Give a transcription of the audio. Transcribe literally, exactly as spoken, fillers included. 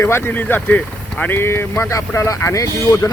सेवा दिली जाते आणि मग आपल्याला अनेक योजना.